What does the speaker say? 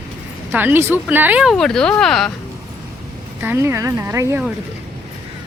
தண்ணி சூப் நிறையா ஓடுதோ, தண்ணி நல்லா நிறையா ஓடுது.